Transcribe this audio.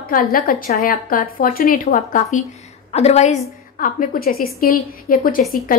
आपका लक अच्छा है, आपका फॉर्चुनेट हो आप काफ़ी, अदरवाइज आप में कुछ ऐसी स्किल या कुछ ऐसी कला।